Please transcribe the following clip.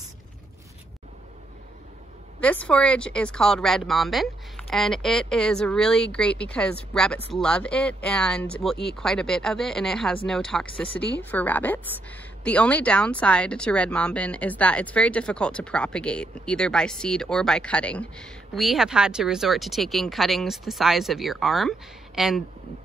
This forage is called Red Mombin, and it is really great because rabbits love it and will eat quite a bit of it, and it has no toxicity for rabbits. The only downside to Red Mombin is that it's very difficult to propagate, either by seed or by cutting. We have had to resort to taking cuttings the size of your arm and